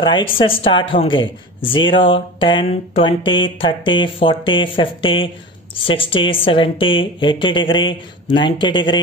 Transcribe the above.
Right से start होंगे 0, 10, 20, 30, 40, 50, 60, 70, 80 degree, 90 degree.